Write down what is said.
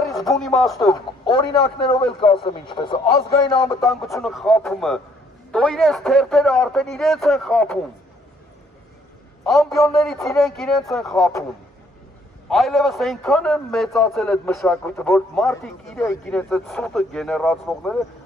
Բուն իմաստով, օրինակներով էլ կասեմ ինչպես է, ազգային անվտանգությունը խաբումը, տո իրենց թերթերը արդեն իրենց են խաբում, ամբիոններից իրենք իրենց են խաբում։ Այլևս այնքան են մեծացել այդ մշակույթը, որ մարդիկ իրենք իրենց այդ սուտը գեներացնողները։